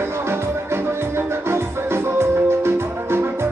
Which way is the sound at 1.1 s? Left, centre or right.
Right.